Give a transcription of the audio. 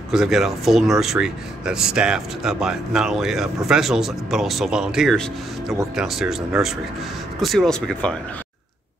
Because they've got a full nursery that's staffed by not only professionals, but also volunteers that work downstairs in the nursery. Let's go see what else we can find.